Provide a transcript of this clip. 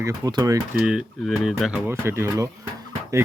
প্রথমে একটি জিনিস দেখাবো, সেটি হলো এই।